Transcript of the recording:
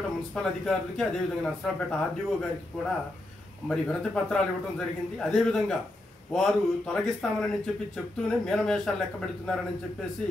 Municipal అధికారులకి, అదేవిధంగా Narasaraopet RDO గారికి కూడా మరి వినతి పత్రాలు ఇవ్వడం జరిగింది. అదేవిధంగా వారు తొలగిస్తామని చెప్పి చెప్తూనే మీనమేషాలు లెక్క పెడుతున్నారని చెప్పేసి.